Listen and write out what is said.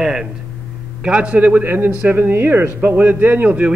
End. God said it would end in 70 years, but what did Daniel do?